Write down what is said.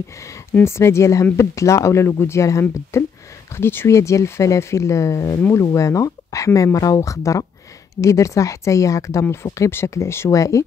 النسمه ديالها مبدله اولا le goût ديالها مبدل. خديت شوية ديال الفلافل الملونة حميمره وخضراء اللي درتها حتى هي هكذا من الفوق بشكل عشوائي.